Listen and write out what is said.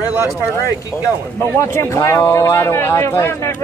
Red lights turn red, keep going. But watch them clowns. No, I don't. I think.